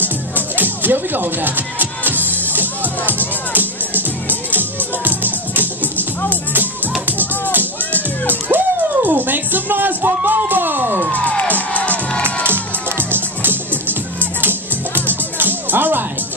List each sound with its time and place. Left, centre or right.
0.6 s music: right
7.5 s music: right
11.1 s music: left
12.4 s music: right
15.3 s music: right